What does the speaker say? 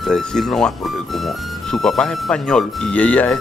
De decir nomás, porque como su papá es español y ella es